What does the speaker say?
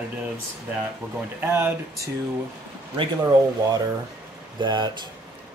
Additives that we're going to add to regular old water that